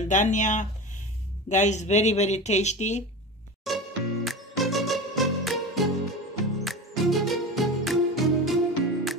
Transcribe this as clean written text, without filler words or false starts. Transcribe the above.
Dhania, guys, very very tasty.